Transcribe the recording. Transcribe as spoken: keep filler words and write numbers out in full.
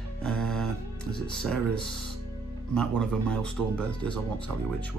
Uh, is it Sarah's, one of her milestone birthdays? I won't tell you which one.